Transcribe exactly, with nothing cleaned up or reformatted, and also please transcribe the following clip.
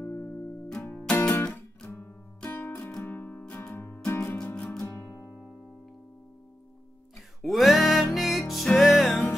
When it changes.